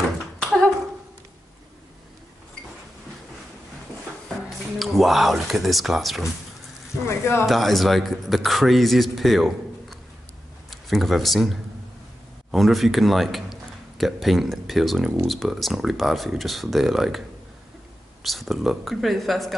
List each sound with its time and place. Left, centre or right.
4.7 s a man's voice: centre
7.1 s speech: left
7.4 s a man's voice: centre
18.2 s a man's voice: centre